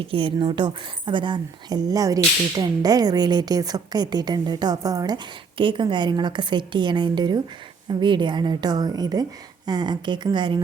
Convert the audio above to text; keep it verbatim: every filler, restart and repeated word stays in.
ആയിരുന്നു കേട്ടോ. അപ്പോൾ അതാ എല്ലാവരും എത്തിയിട്ടുണ്ട്, റിലേറ്റീവ്സൊക്കെ എത്തിയിട്ടുണ്ട് കേട്ടോ. അപ്പോൾ അവിടെ കേക്കും കാര്യങ്ങളൊക്കെ സെറ്റ് ചെയ്യണതിന്റെ ഒരു വീഡിയോ ആണ് കേട്ടോ ഇത്. കേക്കും കാര്യങ്ങളും.